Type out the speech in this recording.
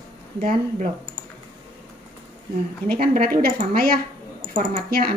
Dan blok. Nah, ini kan berarti udah sama ya formatnya.